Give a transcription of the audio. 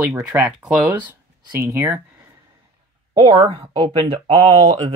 Retract close, seen here, or opened all